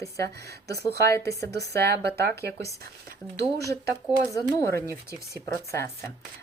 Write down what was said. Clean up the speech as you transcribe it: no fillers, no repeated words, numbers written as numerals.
Дослухаєтеся до себе, так, якось дуже тако занурені в ті всі процеси.